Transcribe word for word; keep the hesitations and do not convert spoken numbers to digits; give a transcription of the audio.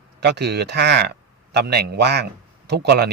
ก็คือถ้าตำแหน่งว่างทุกกรณี